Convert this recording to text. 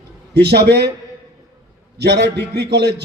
হিসাবে যারা degree college.